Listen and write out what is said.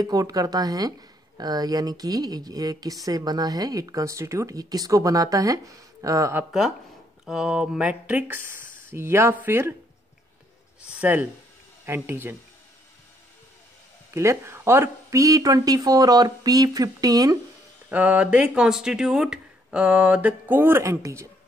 Coat करता है, यानी कि ये किससे बना है, it constitute, ये किसको बनाता है, आपका मैट्रिक्स या फिर cell antigen. Clear. और P24 और P15 they constitute the core antigen.